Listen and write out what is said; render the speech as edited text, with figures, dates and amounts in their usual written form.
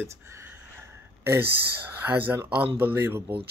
Has an unbelievable